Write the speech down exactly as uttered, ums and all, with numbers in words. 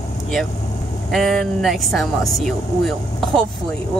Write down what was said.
Yep. And next time I'll see you. We'll hopefully we'll.